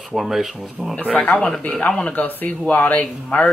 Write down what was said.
Formation was going crazy. It's like I want to go see who all they murdered.